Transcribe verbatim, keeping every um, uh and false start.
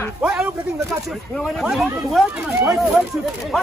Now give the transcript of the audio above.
Why are you breaking the car, chief? Why, wait, wait, wait, chief.